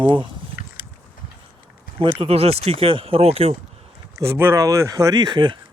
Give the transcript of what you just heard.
Ми тут уже скільки років збирали горіхи.